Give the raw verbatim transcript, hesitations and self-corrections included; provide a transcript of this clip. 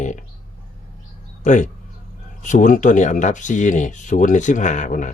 เอ้ย ศูนย์ตัวนี้อันดับสี่นี่ศูนย์นี่สิบห้าพุ่นนะ